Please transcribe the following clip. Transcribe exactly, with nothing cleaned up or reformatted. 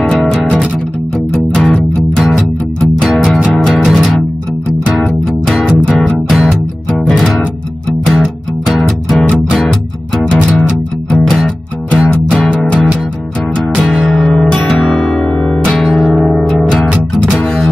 (no speech)